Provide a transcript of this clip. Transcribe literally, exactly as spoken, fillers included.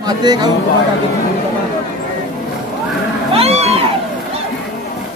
Mati kamu.